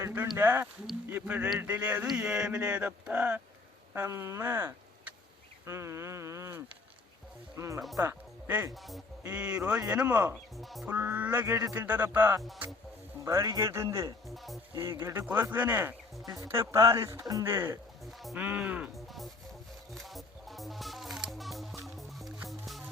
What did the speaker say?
రెడ్డుండే, ఇప్పుడు రెడ్డి లేదు, ఏమి లేదప్ప. అమ్మా అబ్బా, ఏ ఈ రోజు ఎనుమో ఫుల్ల గడ్డి తింటదప్ప. బరి గడ్డి ఉంది, ఈ గడ్డి కోసుకొని ఇస్తే పాలిస్తుంది.